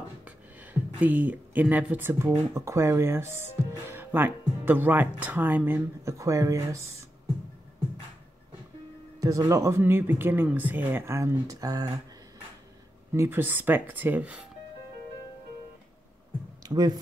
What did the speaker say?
The inevitable, Aquarius, like the right timing, Aquarius. There's a lot of new beginnings here and new perspective. With